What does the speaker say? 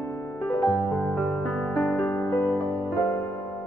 (no speech)